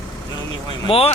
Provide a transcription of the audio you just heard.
มันมีห้อยไหม บ่